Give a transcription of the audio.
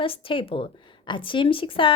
Table. 아침 식사.